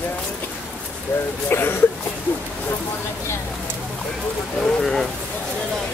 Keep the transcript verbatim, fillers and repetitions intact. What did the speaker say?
这是。